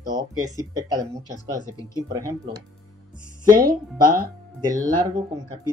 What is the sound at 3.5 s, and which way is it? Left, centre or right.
Speech, right.